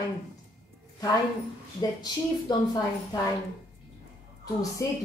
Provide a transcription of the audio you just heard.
Time, the chief don't find time to sit.